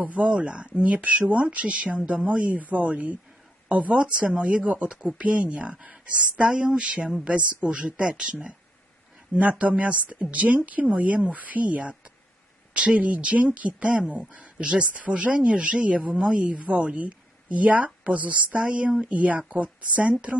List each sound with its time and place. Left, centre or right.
0.0 s speech: right